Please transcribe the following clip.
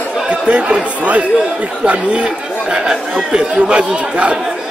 Que tem condições e que, para mim, é o perfil mais indicado.